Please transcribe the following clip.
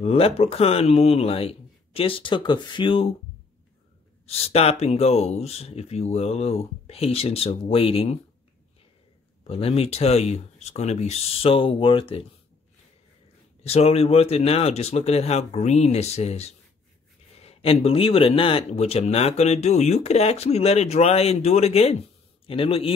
Leprechaun Moonlight just took a few stop and goes, if you will, a little patience of waiting. But let me tell you, it's going to be so worth it. It's already worth it now, just looking at how green this is. And believe it or not, which I'm not going to do, you could actually let it dry and do it again. And it'll